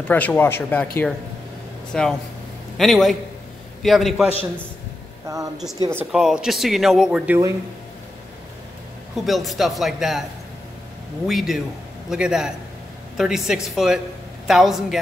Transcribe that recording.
The pressure washer back here. So anyway, if you have any questions, just give us a call. Just so you know what we're doing. Who builds stuff like that? We do. Look at that. 36 foot, 1,000 gallon.